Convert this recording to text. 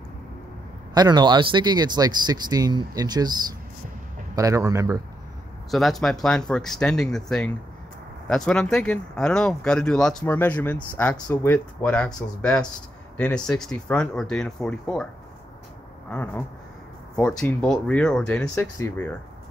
I don't know. I was thinking it's like 16 inches, but I don't remember. So that's my plan for extending the thing. That's what I'm thinking. I don't know. Got to do lots more measurements. Axle width, what axle's best. Dana 60 front or Dana 44. I don't know. 14 bolt rear or Dana 60 rear.